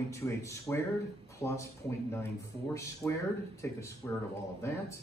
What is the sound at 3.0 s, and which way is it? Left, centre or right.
Speech, centre.